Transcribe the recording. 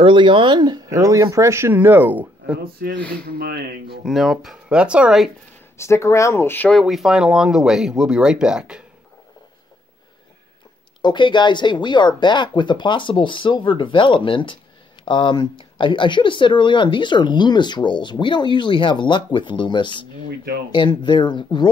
Early on? Early impression? No. I don't see anything from my angle. Nope. That's all right. Stick around. We'll show you what we find along the way. We'll be right back. Okay, guys. Hey, we are back with a possible silver development. I should have said early on, these are Loomis rolls. We don't usually have luck with Loomis. No, we don't. And they're